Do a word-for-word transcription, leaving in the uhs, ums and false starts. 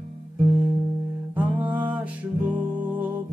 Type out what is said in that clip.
আসবো।